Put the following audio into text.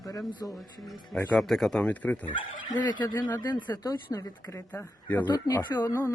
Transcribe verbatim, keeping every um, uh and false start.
Беремо Золочів. А яка аптека там відкрита? дев'ять один один це точно відкрита. А тут Я за- а. нічого, ну.